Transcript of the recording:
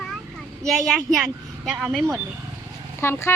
ยังเอาไม่หมดเลย ทำข้าว